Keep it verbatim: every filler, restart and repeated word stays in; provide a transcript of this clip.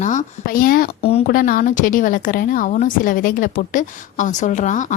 பையன் உன் கூட நானும் செடி வளர்க்குறேன்னு அவனும் சில விதைகளை போட்டு அவன் சொல்கிறான்.